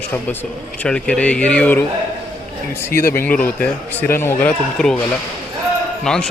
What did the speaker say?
Stop bus Challakere, Hiriyur, ಸೀದಾ ಬೆಂಗಳೂರು ಹೋಗುತ್ತೆ. ಸಿರಾನು ಹೋಗಲ್ಲ, ತುಮಕೂರು ಹೋಗಲ್ಲ. ನಾನ್.